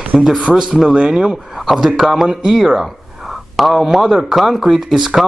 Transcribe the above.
In the first millennium of the Common Era. Our mother concrete is